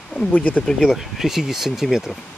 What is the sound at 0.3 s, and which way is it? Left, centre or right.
Speech, left.